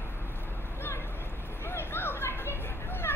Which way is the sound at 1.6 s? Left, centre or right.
Left.